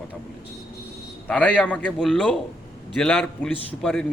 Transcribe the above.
কথা বলেছি। তারাই আমাকে বলল জেলার পুলিশ সুপারের।